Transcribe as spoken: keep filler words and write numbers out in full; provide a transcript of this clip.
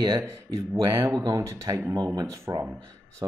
Here is where we're going to take moments from. So